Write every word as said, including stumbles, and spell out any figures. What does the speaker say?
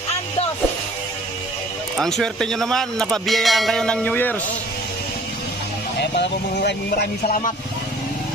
Andos. Ang swerte nyo naman, napabiyayaan kayo ng New Year's. Eh, para po maraming maraming salamat.